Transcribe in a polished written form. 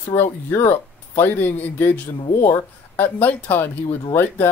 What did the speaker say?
Throughout Europe fighting, engaged in war, at nighttime he would write down.